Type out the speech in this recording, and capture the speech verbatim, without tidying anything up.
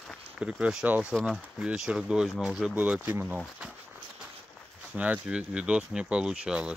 Прекращался на вечер дождь, но уже было темно. Снять видос не получалось.